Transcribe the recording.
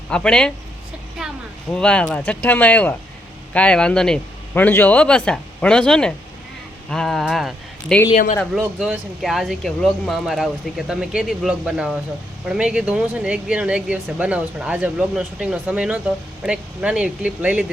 આપણે? છઠ્ઠામાં. વાહ વાહ, છઠ્ઠામાં આવ્યા. કાંઈ વાંધો નહીં, ભણજો હો પાછા. ભણો છો ને? હા, ડેઈલી અમારા બ્લોગ જોવે છે ને કે આજે કે વ્લોગમાં અમારે આવું છે કે તમે કેદી બ્લોગ બનાવો છો? પણ મેં કીધું હું છે ને એક દિવસ એક દિવસે બનાવું છું. પણ આજે બ્લોગનો શૂટિંગનો સમય નહોતો, પણ એક નાની એવી ક્લિપ લઈ લીધી.